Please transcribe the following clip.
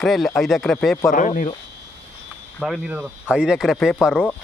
5 ಎಕರೆ paper. ನೀರು, ಬಾವಿ ನೀರು. 5 ಎಕರೆ ಪೇಪರು.